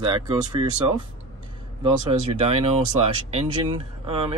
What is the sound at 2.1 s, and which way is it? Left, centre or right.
Speech, centre.